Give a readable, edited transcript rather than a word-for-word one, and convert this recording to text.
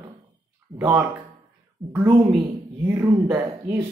Dark, gloomy, இருண்ட, is.